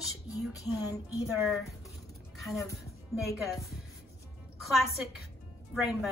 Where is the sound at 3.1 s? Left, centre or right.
Centre.